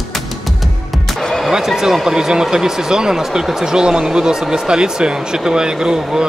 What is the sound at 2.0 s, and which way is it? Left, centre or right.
Speech, centre.